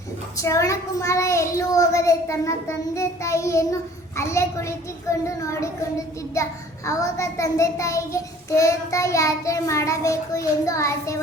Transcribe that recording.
ಶ್ರವಣಕುಮಾರ ಎಲ್ಲೂ ಹೋಗದೆ ತನ್ನ ತಂದೆ ತಾಯಿಯನ್ನು ಅಲ್ಲೇ ಕುಳಿತುಕೊಂಡು ನೋಡಿಕೊಳ್ಳುತ್ತಿದ್ದ. ಆವಾಗ ತಂದೆ ತಾಯಿಗೆ ತೀರ್ಥಯಾತ್ರೆ ಮಾಡಬೇಕು ಎಂದು ಆಸೆ.